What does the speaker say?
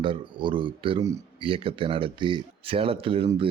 ஒரு பெரும் இயக்கத்தை நடத்தி சேலத்திலிருந்து.